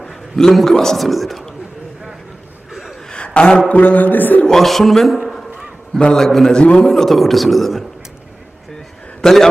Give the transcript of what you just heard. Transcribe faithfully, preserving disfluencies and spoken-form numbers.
মুখে বাসে চলে যেত। আর কোরআন হাদিসের ওয়াজ শুনবেন, ভালো লাগবে না, জীবন অথবা উঠে চলে যাবেন। তাহলে।